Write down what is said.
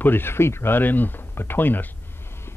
Put his feet right in between us.